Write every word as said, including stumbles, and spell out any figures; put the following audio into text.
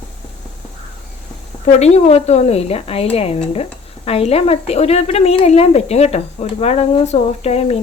പൊടിഞ്ഞു പോകത്തൊന്നുമില്ല അയില ആയതുകൊണ്ട്. അയില, മത്തി, ഒരുവിധപ്പെട്ട മീനെല്ലാം പറ്റും കേട്ടോ. ഒരുപാടങ്ങ് സോഫ്റ്റായ മീൻ.